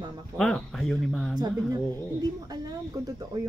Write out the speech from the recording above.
Mama ko. Ah, ayaw ni mama. Sabi niya, hindi mo alam kung totoo yung